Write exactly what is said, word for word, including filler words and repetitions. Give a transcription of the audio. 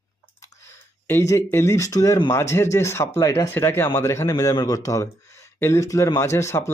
এই যে এলিপস টুলের মাঝের যে সাপ্লাইটা, সেটাকে আমাদের এখানে মেজারমেন্ট করতে হবে। এলিপস টুলের মাঝের সাপ্লাই।